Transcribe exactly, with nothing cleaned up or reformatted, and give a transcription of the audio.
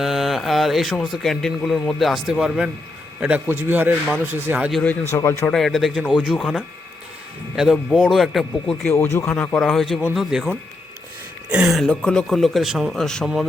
আর এই সমস্ত ক্যান্টিনগুলোর মধ্যে আসতে পারবেন। এটা কোচবিহারের মানুষ এসে হাজির হয়েছেন সকাল ছটায়। এটা দেখছেন অজুখানা, এত বড় একটা পুকুরকে অজুখানা করা হয়েছে বন্ধু। দেখুন, লক্ষ লক্ষ লোকের সমাবেশ।